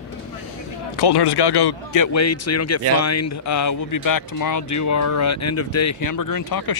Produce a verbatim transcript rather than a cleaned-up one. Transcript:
Colton Herta's gotta go get weighed so you don't get Yeah. fined. Uh, we'll be back tomorrow, do our uh, end of day hamburger and taco.